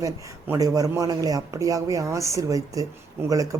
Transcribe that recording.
உங்களுடைய வருமானங்களை அப்படியாகவே ஆசீர்வதித்து உங்களுக்கு.